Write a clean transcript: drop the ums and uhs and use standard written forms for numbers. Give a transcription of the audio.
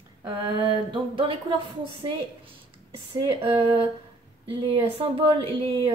Donc dans les couleurs foncées, c'est les symboles, les